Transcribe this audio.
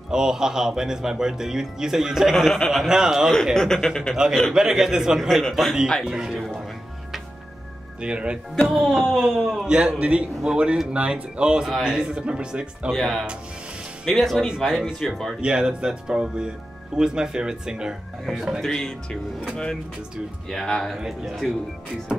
Oh, haha, when is my birthday? You said you checked this one, huh? Okay. Okay, you better get this one right, buddy. 3, 2, 1. Did you get it right? No! Yeah, did he? What is it? 9th? Oh, so did you say September 6th? Okay. Yeah. Maybe that's when he invited me to your party. Yeah, that's probably it. Who is my favorite singer? 3, 2, 1. This dude. Yeah, right? Yeah. 2, 2.